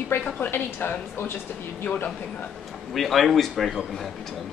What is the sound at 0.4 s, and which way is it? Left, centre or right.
Speech, left.